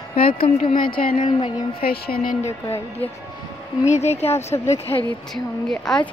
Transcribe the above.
Welcome to my channel Maryam fashion and decor ideas. उम्मीद है कि आप सब लोग खैरियत से होंगे। आज।